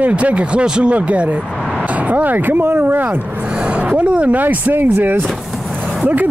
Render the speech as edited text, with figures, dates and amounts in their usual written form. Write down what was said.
Going to take a closer look at it. All right, come on around. One of the nice things is, look at